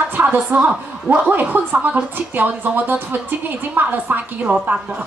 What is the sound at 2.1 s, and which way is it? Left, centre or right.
A woman's voice, right.